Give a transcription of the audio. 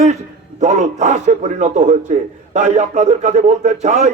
দলদাসে পরিণত হয়েছে। তাই আপনাদের কাছে বলতে চাই।